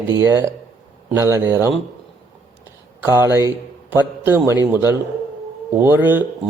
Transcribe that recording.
வேண்டிய நல்ல நேரம் காலை 10 மணி முதல் 1.